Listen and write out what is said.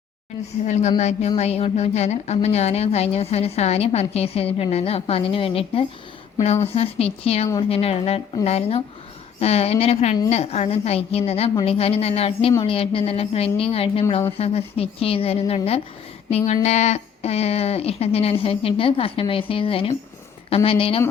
Welcome back to my YouTube channel. അപ്പം ഞാൻ കഴിഞ്ഞ ദിവസം ഒരു സാരി പർച്ചേസ് ചെയ്തിട്ടുണ്ടായിരുന്നു. അപ്പോൾ അതിന് വേണ്ടിയിട്ട് ബ്ലൗസ് സ്റ്റിച്ച് ചെയ്യാൻ കൊടുത്തിട്ടുണ്ടായിരുന്നു. എന്റെ ഒരു ഫ്രണ്ട് ആണ് തയ്ക്കുന്നത്. പുള്ളിക്കാരി നല്ല അടിപൊളിയായിട്ട് നല്ല ട്രെൻഡിങ് ആയിട്ട് ബ്ലൗസൊക്കെ സ്റ്റിച്ച് ചെയ്ത് തരുന്നുണ്ട്. നിങ്ങളുടെ ഇഷ്ടത്തിനനുസരിച്ചിട്ട് കസ്റ്റമൈസ് ചെയ്ത് തരും. അപ്പോൾ എന്തെങ്കിലും.